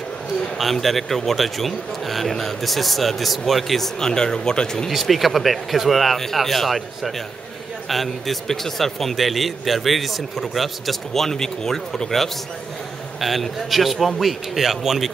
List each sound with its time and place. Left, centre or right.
0.6 s a man's voice: centre
4.1 s speech: centre
4.8 s a man's voice: centre